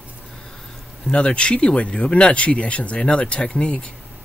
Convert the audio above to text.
Another cheaty way to do it, but not cheaty, I shouldn't say, another technique.